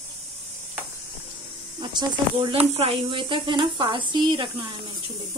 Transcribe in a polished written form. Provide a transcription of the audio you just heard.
अच्छा सा golden fry हुए तक है ना, फास्ट ही रखना है हमें चूल्हे को।